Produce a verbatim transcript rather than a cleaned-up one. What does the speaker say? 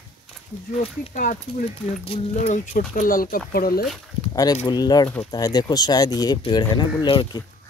ज्योति काफी बोले गुल्लड़ छोटका ललका फड़ल है। अरे गुल्लड़ होता है, देखो शायद ये पेड़ है ना गुल्लड़ की।